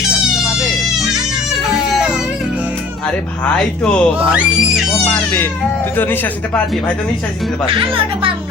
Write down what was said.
পারবে? আরে ভাই তো পারবে, তুই তো নিঃশ্বাস নিতে পারবি, ভাই তো নিঃশ্বাস নিতে পারবে। আমি ওটা পারবো।